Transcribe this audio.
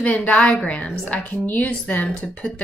Venn diagrams, I can use them to put the